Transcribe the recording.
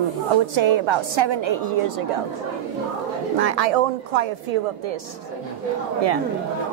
I would say about 7, 8 years ago. I own quite a few of this. Yeah.